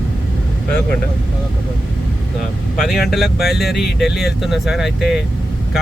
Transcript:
11, 10 గంటలకు బయలుదేరి ఢిల్లీ వెళ్తున్నా సార్. అయితే.